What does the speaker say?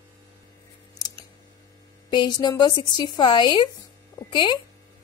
Page number 65. Okay.